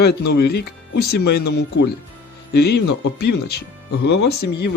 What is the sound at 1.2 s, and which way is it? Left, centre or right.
Speech, left.